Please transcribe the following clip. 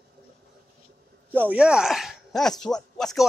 So yeah, that's what's going